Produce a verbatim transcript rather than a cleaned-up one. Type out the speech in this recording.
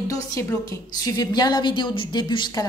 Dossiers bloqués. Suivez bien la vidéo du début jusqu'à la